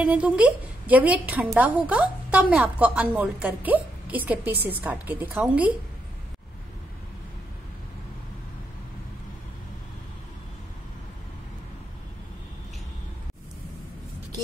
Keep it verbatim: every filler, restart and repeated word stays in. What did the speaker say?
रहने दूंगी। जब ये ठंडा होगा तब मैं आपको अनमोल्ड करके इसके पीसेस काट के दिखाऊंगी।